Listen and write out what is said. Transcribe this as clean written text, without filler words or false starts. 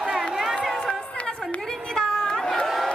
네, 안녕하세요. 저는 스텔라 전유리입니다.